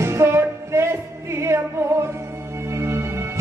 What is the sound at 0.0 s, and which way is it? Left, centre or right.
Music, right.